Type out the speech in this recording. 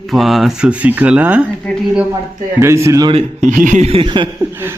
Shashikala. Video ಮಾಡುತ್ತೆ. Guys, ಇಲ್ಲಿ ನೋಡಿ.